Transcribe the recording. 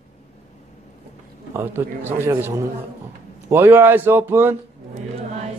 아, 또 성실하게 적는 거야. Were your eyes open?